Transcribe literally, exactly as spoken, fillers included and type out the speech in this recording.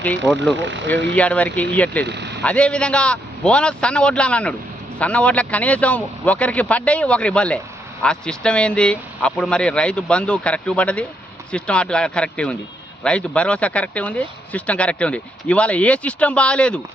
ఓడ్లు. ఇయ్యాడు వరకు ఇయ్యట్లేదు. అదేవిధంగా బోనస్ సన్న ఓట్లు అని అన్నాడు. సన్న ఓట్లకు కనీసం ఒకరికి పడ్డాయి, ఒకరికి పడలే. ఆ సిస్టమ్ ఏంది? అప్పుడు మరి రైతు బంధు కరెక్ట్ పడ్డది, సిస్టమ్ అటు కరెక్టే ఉంది. రైతు భరోసా కరెక్టే ఉంది, సిస్టమ్ కరెక్టే ఉంది. ఇవాళ ఏ సిస్టమ్ బాగాలేదు.